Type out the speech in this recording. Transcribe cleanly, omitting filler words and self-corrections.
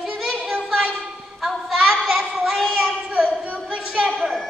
To the hillside outside Bethlehem to a group of shepherds.